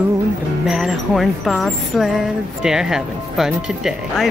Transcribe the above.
The Matterhorn bobsleds. They're having fun today. I